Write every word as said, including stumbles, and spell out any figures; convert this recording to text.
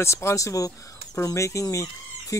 Responsible for making me.